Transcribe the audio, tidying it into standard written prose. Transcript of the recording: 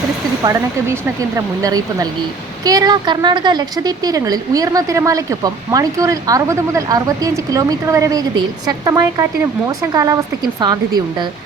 പരിസ്ഥിതി പഠന ഗവേഷണ കേന്ദ്രം മുന്നറിയിപ്പ് നൽകി. കേരള, കർണാടക, ലക്ഷദ്വീപ് തീരങ്ങളിൽ ഉയർന്ന തിരമാലയ്ക്കൊപ്പം മണിക്കൂറിൽ 60 മുതൽ 65 കിലോമീറ്റർ വരെ വേഗതയിൽ ശക്തമായ കാറ്റിനും മോശം കാലാവസ്ഥയ്ക്കും സാധ്യതയുണ്ട്.